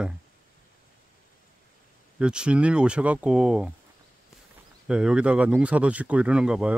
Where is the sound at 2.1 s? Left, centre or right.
Centre.